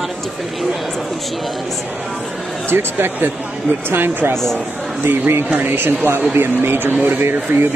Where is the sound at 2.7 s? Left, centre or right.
Right.